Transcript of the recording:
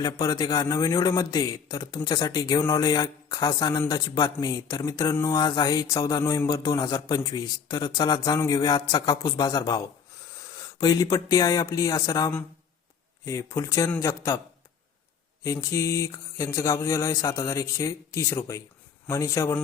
आपल्या परत एका नवीन व्हिडिओमध्ये. तर तुमच्यासाठी घेऊन आलो या खास आनंदाची बातमी. तर मित्रांनो, आज आहे 14 नोव्हेंबर 2025. तर चला जाणून घेऊया आजचा कापूस बाजार भाव. पहिली पट्टी आहे आपली आसाराम हे फुलचंद जगताप यांचं कापूस गेला आहे 7130 रुपये. मनीषा.